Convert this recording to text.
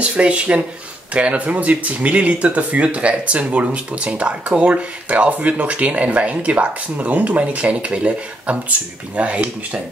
Fläschchen, 375 Milliliter, dafür 13 Volumensprozent Alkohol. Drauf wird noch stehen, ein Wein gewachsen rund um eine kleine Quelle am Zöbinger Heiligenstein.